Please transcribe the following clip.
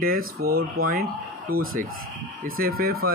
is 4.26। इसे फिर।